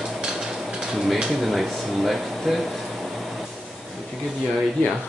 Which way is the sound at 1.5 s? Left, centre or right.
Centre.